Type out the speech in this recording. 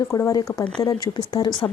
కూడా వారి యొక్క పనితనాన్ని చూపిస్తారు.